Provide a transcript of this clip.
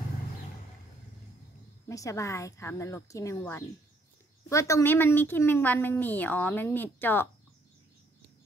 ไม่สบายค่ะมันหลบขี้แมงวัน ว่าตรงนี้มันมีขี้แมงวันแมงหมี่อ๋อแมงหมี่เจาะ